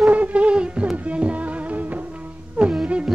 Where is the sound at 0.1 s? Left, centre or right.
Right.